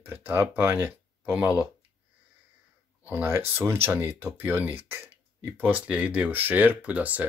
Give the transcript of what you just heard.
Pretapanje pomalo onaj sunčani topionik i poslije ide u šerpu da se